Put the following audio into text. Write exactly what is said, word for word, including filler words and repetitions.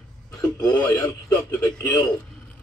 Boy, I'm stuffed to the gills.